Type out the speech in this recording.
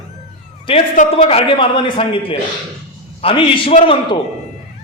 तेच तत्व गाडगे महाराजांनी सांगितले. आम्ही ईश्वर म्हणतो.